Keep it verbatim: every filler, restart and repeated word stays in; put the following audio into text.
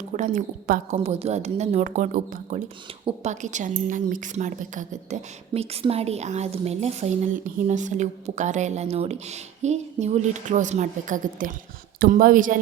ಕೂಡ ನೀವು ಉಪ್ಪು ಹಾಕ್ಕೊಬೋದು, ಅದರಿಂದ ನೋಡ್ಕೊಂಡು ಉಪ್ಪು ಹಾಕ್ಕೊಳ್ಳಿ. ಉಪ್ಪು ಹಾಕಿ ಚೆನ್ನಾಗಿ ಮಿಕ್ಸ್ ಮಾಡಬೇಕಾಗುತ್ತೆ. ಮಿಕ್ಸ್ ಮಾಡಿ ಆದಮೇಲೆ ಫೈನಲ್ ಇನ್ನೊಂದ್ಸಲ ಉಪ್ಪು ಖಾರ ಎಲ್ಲ ನೋಡಿ ಈ ನೀವು ಲಿಡ್ ಕ್ಲೋಸ್ ಮಾಡಬೇಕಾಗುತ್ತೆ. ತುಂಬ ವಿಷಲ್.